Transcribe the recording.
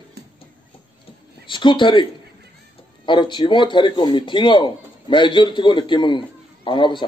9 tarik aro 15 tariko meeting-o majority-ko nikeming angaba.